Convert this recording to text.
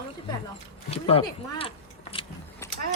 18เหรอ 18 เด็กมาก.